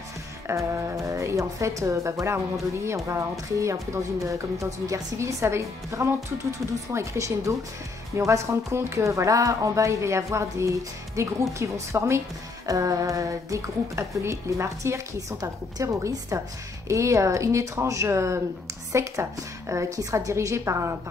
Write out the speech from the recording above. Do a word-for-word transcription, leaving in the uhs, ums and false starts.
Euh, et en fait, euh, bah voilà, à un moment donné, on va entrer un peu dans une, comme dans une guerre civile. Ça va aller vraiment tout, tout, tout doucement et crescendo. Mais on va se rendre compte que voilà, en bas, il va y avoir des, des groupes qui vont se former. Euh, des groupes appelés les Martyrs, qui sont un groupe terroriste, et euh, une étrange euh, secte euh, qui sera dirigée par un, par